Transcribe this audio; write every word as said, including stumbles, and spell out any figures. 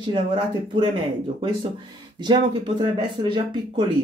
Ci lavorate pure meglio. Questo diciamo che potrebbe essere già piccolino.